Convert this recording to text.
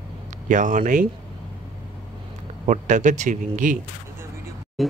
யானை, ஒட்டகச்சிவிங்கி.